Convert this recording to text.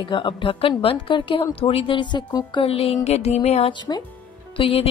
अब ढक्कन बंद करके हम थोड़ी देर इसे कुक कर लेंगे धीमे आंच में। तो ये।